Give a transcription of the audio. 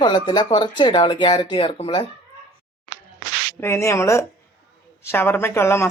കൊള്ളത്തില്ല, കുറച്ചേ ഇടാവുള്ളൂ ക്യാരറ്റ് ചേർക്കുമ്പോൾ. ഇനി നമ്മൾ ഷവർമ്മയ്ക്കുള്ള.